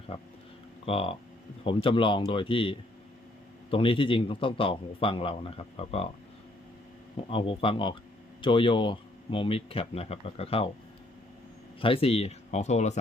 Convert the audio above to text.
ครับ ก็ผมจำลองโดยที่ ตรงนี้ที่จริงต้องต่อหูฟังเรานะครับ แล้วก็ เอาหูฟังออก Joyo Momic Cap นะครับ แล้วก็เข้า Type C ของโทรศัพท์